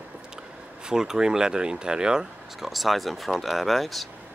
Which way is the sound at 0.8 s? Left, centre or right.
Centre.